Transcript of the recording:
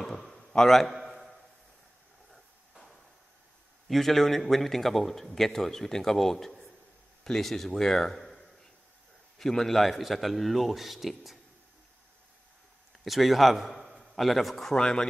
All right? Usually when we think about ghettos, we think about places where human life is at a low state. It's where you have a lot of crime and